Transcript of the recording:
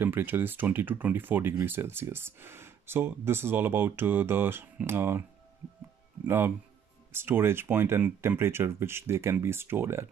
Temperature is 20 to 24 degrees Celsius. So this is all about the storage point and temperature which they can be stored at.